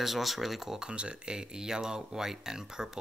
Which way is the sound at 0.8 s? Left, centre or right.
Right.